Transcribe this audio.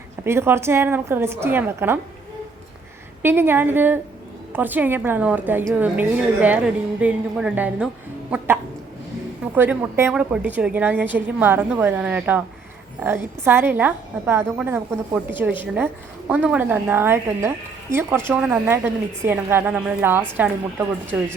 അപ്പോൾ ഇത് കുറച്ച് നേരം നമുക്ക് റെസ്റ്റ് ചെയ്യാൻ വെക്കണം. പിന്നെ ഞാനിത് കുറച്ച് കഴിഞ്ഞപ്പോഴാണ് ഓർത്തത്, അയ്യോ മെയിൻ ഒരു വേറൊരു ഇൻഗ്രീഡിയൻറ്റും കൂടെ ഉണ്ടായിരുന്നു, മുട്ട. നമുക്കൊരു മുട്ടയും കൂടെ പൊട്ടിച്ച് ഒഴിക്കണം. അത് ഞാൻ ശരിക്കും മറന്നു പോയതാണ് കേട്ടോ. അതിപ്പോൾ സാരമില്ല. അപ്പോൾ അതും കൂടെ നമുക്കൊന്ന് പൊട്ടിച്ച് ഒഴിച്ചിട്ടുണ്ട്. ഒന്നും കൂടെ നന്നായിട്ടൊന്ന് ഇത് കുറച്ചും കൂടെ നന്നായിട്ടൊന്ന് മിക്സ് ചെയ്യണം. കാരണം നമ്മൾ ലാസ്റ്റാണ് ഈ മുട്ട പൊട്ടിച്ച് ഒഴിച്ചത്.